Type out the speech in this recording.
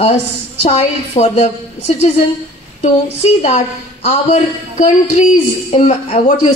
child, for the citizen to see that our country's, what you